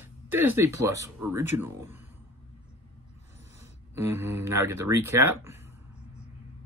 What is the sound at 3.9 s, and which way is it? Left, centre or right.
Speech, centre.